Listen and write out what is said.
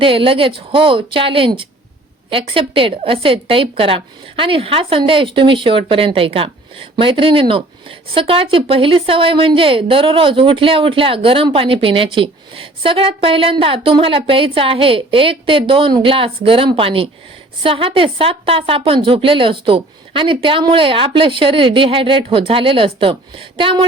लगेच "हो, challenge accepted" असे टाईप करा आणि हा संदेश तुम्ही शेवटपर्यंत ऐका. मैत्रिणींनो, सकाळची पहिली सवय म्हणजे दररोज उठल्या उठल्या गरम पाणी पिण्याची. सगळ्यात पहिल्यांदा तुम्हाला प्यायचं आहे 1 ते 2 ग्लास गरम पाणी. 6 ते 7 तास आपण झोपलेले असतो आणि त्यामुळे आपलं शरीर डिहायड्रेट झालेलं असतं. त्यामुळे.